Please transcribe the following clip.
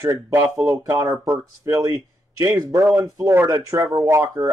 Buffalo, Connor Perks, Philly, James Berlin, Florida, Trevor Walker,